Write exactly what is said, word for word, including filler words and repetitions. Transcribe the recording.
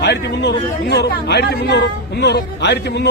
ആയിരത്തി മുന്നൂറ് മുന്നൂറ് ആയിരത്തി മുന്നൂറ് മുന്നൂറ് ആയിരത്തി മുന്നൂറ്.